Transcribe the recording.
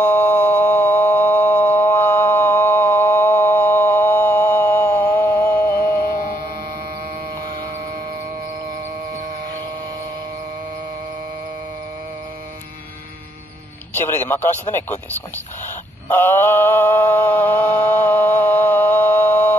చివరిది మకాస్థితిని ఎక్కువ తీసుకోండి.